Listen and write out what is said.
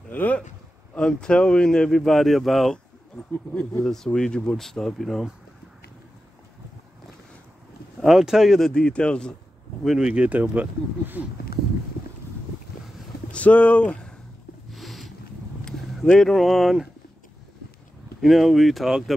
I'm telling everybody about this Ouija board stuff, you know. I'll tell you the details when we get there, but so later on, you know, we talked.